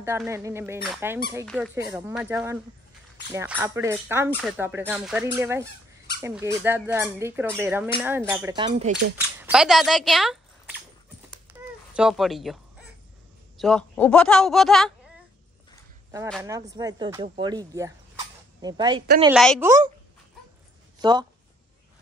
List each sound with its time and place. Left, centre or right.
0.0 s a man's voice: centre
1.9 s speech: centre
8.5 s speech: right
9.4 s speech: centre
11.6 s a sound: centre
11.9 s a man's voice: centre
13.6 s a man's voice: centre
16.4 s speech: centre
19.3 s a man's voice: centre
19.6 s speech: centre
21.0 s speech: centre